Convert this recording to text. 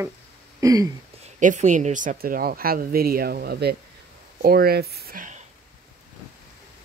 If we intercept it, I'll have a video of it. Or if